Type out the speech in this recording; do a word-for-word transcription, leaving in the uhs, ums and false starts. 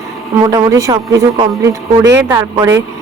মোটামুটি সব কিছু কমপ্লিট করে তারপরে।